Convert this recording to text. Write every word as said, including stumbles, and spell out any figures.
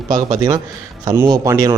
குறிப்பாக பார்த்தீங்கன்னா சண்முக பாண்டியன்.